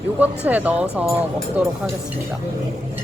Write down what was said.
요거트에 넣어서 먹도록 하겠습니다.